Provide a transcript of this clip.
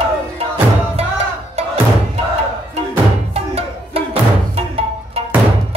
(no speech)